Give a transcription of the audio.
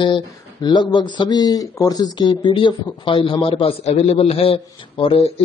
हैं। लगभग सभी कोर्सेज की PDF file हमारे पास अवेलेबल है और।